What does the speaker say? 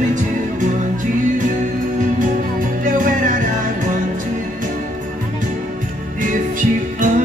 To want you the way that I want to. If you